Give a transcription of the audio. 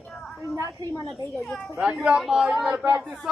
There's not cream on a bagel. You put Back it up, Maya. You gotta back this up.